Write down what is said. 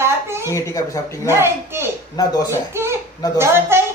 நீங்கள் tea coffee சாப்பிட்டீங்களா? என்ன தோசை? என்ன தோசை?